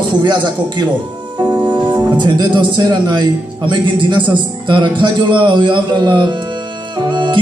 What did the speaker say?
Trochu viac ako kilo. A phende dosť cera naj, a me gindinasas te arakhaďola, hoj avla la.